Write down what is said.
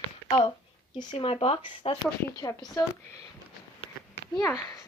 Oh, you see my box? That's for future episode. Yeah.